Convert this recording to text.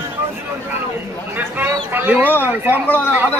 ನೀವು ಸ್ವಾಮಿಗಳು.